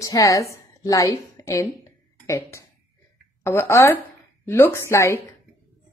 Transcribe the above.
Has life in it. Our earth looks like.